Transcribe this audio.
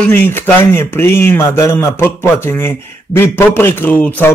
Zbožník tajne prijíma dar na podplatenie, by poprekrúcal.